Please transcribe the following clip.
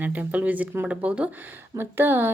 Temple visit ಮಾಡ್ಬೋದು. ಮತ್ತು.